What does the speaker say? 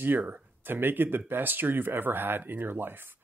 Year to make it the best year you've ever had in your life.